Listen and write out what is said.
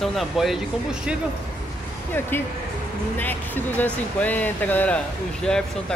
Na boia de combustível. E aqui, Next 250, galera. O Jefferson tá